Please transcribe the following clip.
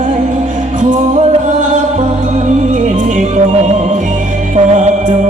ขอลาไป ก่อน ฝากจ